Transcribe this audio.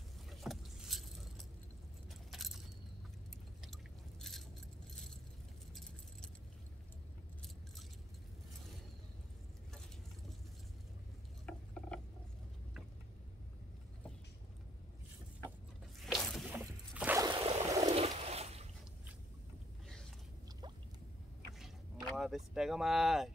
Vamos lá ver se pega mais.